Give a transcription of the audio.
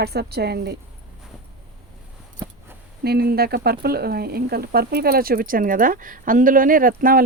WhatsApp చేయండి. నేను ఇందాక పర్పుల్, ఇంకా పర్పుల్ కలర్ చూపించాను కదా, అందులోనే రత్నావళి.